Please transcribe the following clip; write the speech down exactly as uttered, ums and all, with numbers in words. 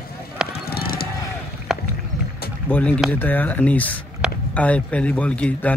Bowling के लिए तैयार अनीस आए पहली बॉल की।